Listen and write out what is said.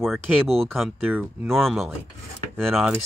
Where a cable would come through normally. And then obviously